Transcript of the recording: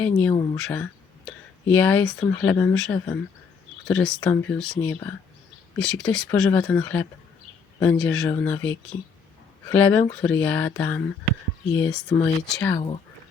Nie umrze. Ja jestem chlebem żywym, który zstąpił z nieba. Jeśli ktoś spożywa ten chleb, będzie żył na wieki. Chlebem, który ja dam, jest moje ciało.